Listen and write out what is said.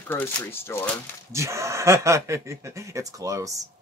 Grocery store. It's close.